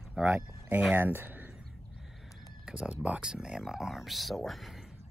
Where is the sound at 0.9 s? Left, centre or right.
Right.